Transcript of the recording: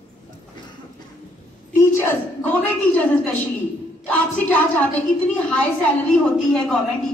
Teachers, government teachers specially, आपसे क्या चाहते हैं? इतनी हाई सैलरी होती है गवर्नमेंट।